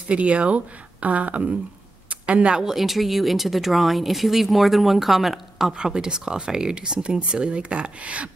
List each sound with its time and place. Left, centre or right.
0.1 s speech: right
2.0 s a sound: right
2.6 s speech: centre
5.7 s speech: right